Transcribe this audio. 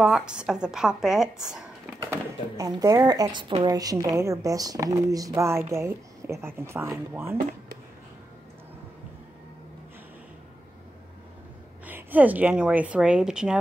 Box of the Popettes and their expiration date or best used by date, if I can find one. It says January 3, but you know,